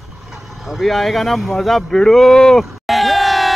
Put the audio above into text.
अभी आएगा ना मजा बिड़ू।